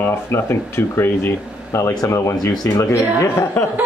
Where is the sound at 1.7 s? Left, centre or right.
Left.